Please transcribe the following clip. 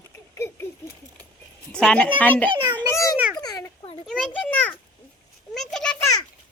സാധനം.